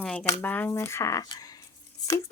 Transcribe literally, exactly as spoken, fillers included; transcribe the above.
ไงกันบ้างนะคะ Six.